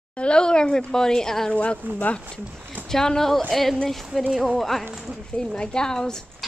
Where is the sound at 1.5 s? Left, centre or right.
Left.